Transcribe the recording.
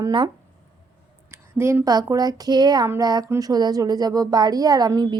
না। দেন পাকোড়া খেয়ে আমরা এখন সোজা চলে যাব বাড়ি। আর আমি।